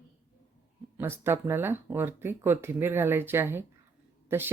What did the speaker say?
मस्त आपल्याला वरती कोथिंबीर घालायची आहे. तसे.